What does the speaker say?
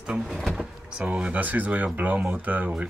So this is where your blower motor